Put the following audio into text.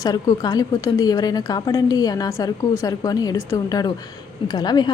సరుకు కాలిపోతుంది, ఎవరైనా కాపాడండి, నా సరుకు సరుకు అని ఏడుస్తూ ఉంటాడు. ఇంకా అలా.